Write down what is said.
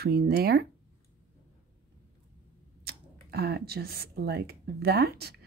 Between there, just like that.